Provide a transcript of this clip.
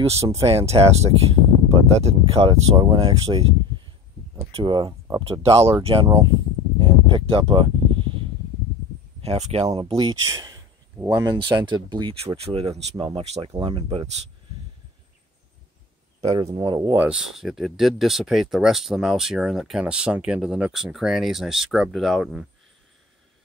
Used some Fantastic, but that didn't cut it, so I went actually up to Dollar General and picked up a half gallon of bleach, lemon scented bleach, which really doesn't smell much like lemon, but it's better than what it was. It did dissipate the rest of the mouse urine that kind of sunk into the nooks and crannies, and I scrubbed it out and